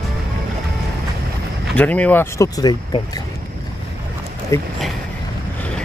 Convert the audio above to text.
砂利目は一つで1本。はい。